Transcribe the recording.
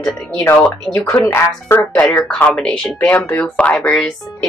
You know, you couldn't ask for a better combination. Bamboo fibers,